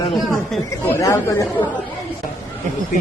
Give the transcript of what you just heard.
ഒരാൾക്കൊരു.